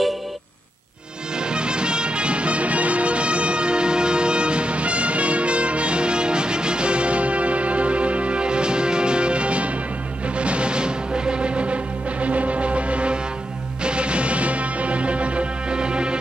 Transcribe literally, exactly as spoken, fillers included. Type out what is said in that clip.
(no speech)